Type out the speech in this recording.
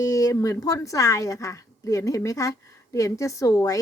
เหมือนพ่นทรายอะค่ะ เหรียญเห็นไหมคะ เหรียญจะสวย